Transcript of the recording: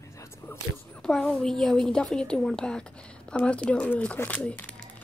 That's the pile. Yeah, we can definitely get through one pack, but I'm gonna have to do it really quickly.